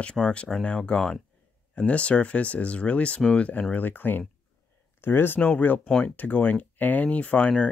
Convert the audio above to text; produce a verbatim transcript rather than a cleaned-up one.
Marks are now gone, and this surface is really smooth and really clean. There is no real point to going any finer.